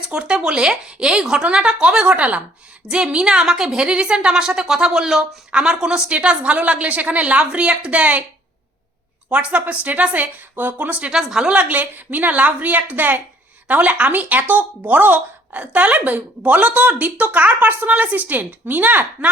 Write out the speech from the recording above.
করতে বলে এই ঘটনাটা কবে ঘটালাম? যে মিনা আমাকে ভেরি রিসেন্ট আমার সাথে কথা বললো, আমার কোনো স্ট্যাটাস ভালো লাগলে সেখানে লাভ রিয়্যাক্ট দেয়, হোয়াটসঅ্যাপের স্ট্যাটাসে কোনো স্ট্যাটাস ভালো লাগলে মিনা লাভ রিয়্যাক্ট দেয়। তাহলে আমি এত বড়, তাহলে বলো তো দীপ্ত কার পার্সোনাল অ্যাসিস্ট্যান্ট, মিনার না?